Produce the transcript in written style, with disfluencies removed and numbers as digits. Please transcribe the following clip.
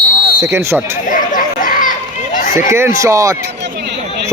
Second shot, second shot.